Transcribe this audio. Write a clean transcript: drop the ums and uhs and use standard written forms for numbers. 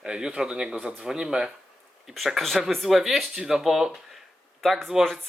Jutro do niego zadzwonimy i przekażemy złe wieści, no bo tak złożyć.